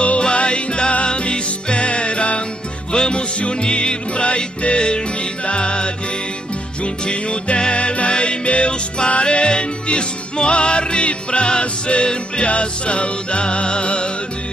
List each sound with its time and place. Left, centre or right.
0.2 s music: left